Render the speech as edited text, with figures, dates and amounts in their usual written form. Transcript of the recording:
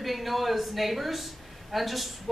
Being Noah's neighbors and just.